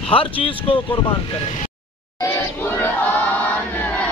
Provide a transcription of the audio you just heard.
हर चीज़ को कुर्बान करें।